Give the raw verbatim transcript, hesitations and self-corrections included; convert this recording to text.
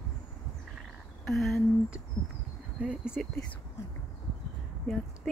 And where is it, this one? Yeah, I think.